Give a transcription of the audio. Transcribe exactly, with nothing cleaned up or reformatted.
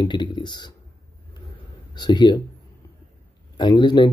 Degrees. So here angle is ninety.